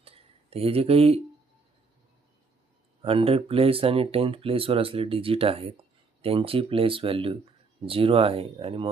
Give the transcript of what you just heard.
तर हे जे काही 100 प्लेस आणि 10 प्लेसवर असलेले डिजिट आहेत, त्यांची place value zero आहे आणि.